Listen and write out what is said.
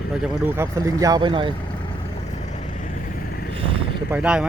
เราจะมาดูครับสลิงยาวไปหน่อย จะไปได้ไหม